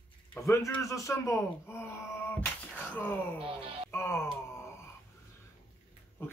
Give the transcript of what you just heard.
Avengers Assemble! Oh. Oh.